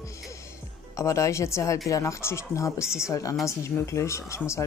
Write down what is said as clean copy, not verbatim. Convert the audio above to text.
Aber da ich jetzt ja halt wieder Nachtschichten habe, ist das halt anders nicht möglich. Ich muss halt